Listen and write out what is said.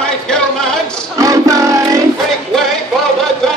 Humans. Okay. Make way for the